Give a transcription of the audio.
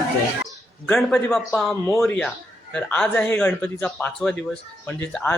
गणपती बाप्पा मोरया. तर आज आहे गणपतीचा पाचवा दिवस, म्हणजेच आज.